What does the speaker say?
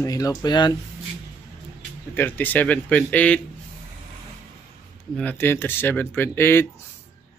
Ilaw pa yan. 37.8. Tignan natin, 37.8.